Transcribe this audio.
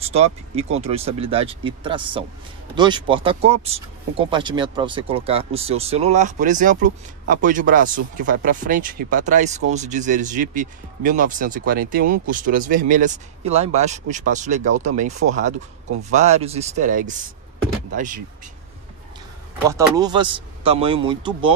Stop e controle de estabilidade e tração. Dois porta-copos, um compartimento para você colocar o seu celular, por exemplo, apoio de braço que vai para frente e para trás com os dizeres Jeep 1941, costuras vermelhas e lá embaixo um espaço legal também forrado com vários easter eggs da Jeep. Porta-luvas, tamanho muito bom.